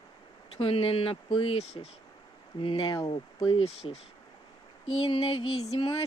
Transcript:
То не напишеш, не опишеш і не візьмеш.